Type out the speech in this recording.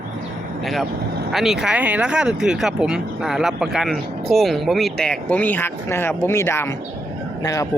นะครับ อันนี้ขายให้ราคาถูกๆครับผมรับประกันโค้งบ่มีแตกบ่มีหักนะครับบ่มีดาม นะครับผม